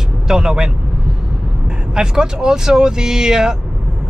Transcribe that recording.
Don't know when. I've got also the